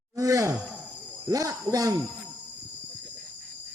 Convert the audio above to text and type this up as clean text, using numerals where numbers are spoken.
ตัว ระวัง